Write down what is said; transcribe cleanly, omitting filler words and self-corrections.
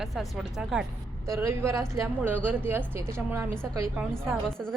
सासवडचा घाट. तर रविवार असल्यामुळं गर्दी असते, त्याच्यामुळं आम्ही सकाळी 5:45 वाजताच.